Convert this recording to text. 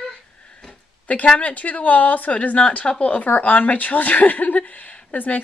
The cabinet to the wall so it does not topple over on my children. This makes